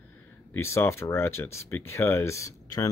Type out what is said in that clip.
These soft ratchets, because trying